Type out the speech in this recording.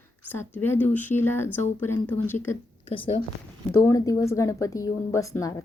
सातव्या दिवशीला जाऊपर्यंत म्हणजे कसं 2 दिवस गणपती येऊन बसणार.